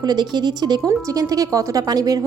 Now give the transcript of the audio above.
খুলে দেখিয়ে দিচ্ছি। দেখুন চিকেন থেকে কতটা পানি বের।